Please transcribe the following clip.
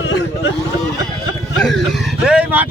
এই।